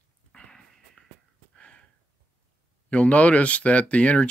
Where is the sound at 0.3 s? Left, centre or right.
Left.